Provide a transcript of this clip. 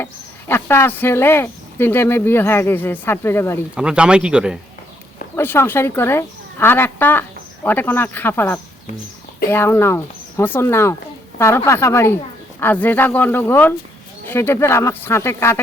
একটা ছেলে, তিনটে মেয়ে বিয়ে হয়ে গেছে, সাতপেড়ে বাড়ি। আপনার জামাই কি করে? ওই সংসারই করে। আর একটা ওটা কোনো খাপাড়াত এও নাও হোসন নাও, তারও পাকা বাড়ি। আর যেটা গন্ডগোল সেটা ফের আমাকে ছাঁটে কাটে।